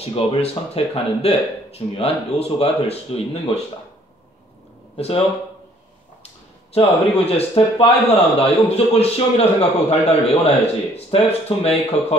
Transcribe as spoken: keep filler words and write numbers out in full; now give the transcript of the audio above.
직업을 선택하는데 중요한 요소가 될 수도 있는 것이다. 됐어요? 자, 그리고 이제 스텝 오가 나온다. 이건 무조건 시험이라 생각하고 달달 외워놔야지. Steps to make a